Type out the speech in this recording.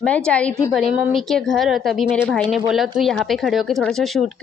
मैं जा रही थी बड़ी मम्मी के घर और तभी मेरे भाई ने बोला तू यहाँ पे खड़े होकर थोड़ा सा शूट।